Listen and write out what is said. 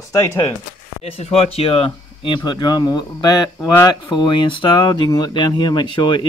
Stay tuned. This is what your input drum will look like fully installed. You can look down here, make sure it